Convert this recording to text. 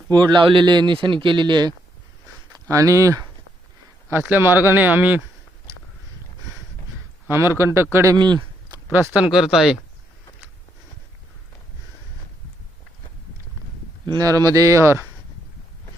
Board लावलेले आहे, निशाणी केलेली आहे. आणि असल्या मार्गाने आम्ही अमरकंटककडे मी प्रस्थान करत आहे. नर्मदे हर.